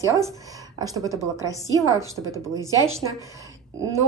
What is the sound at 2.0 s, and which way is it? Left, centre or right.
Speech, centre.